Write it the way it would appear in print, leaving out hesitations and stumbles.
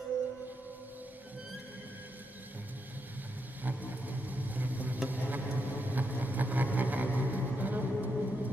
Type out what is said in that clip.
(no speech)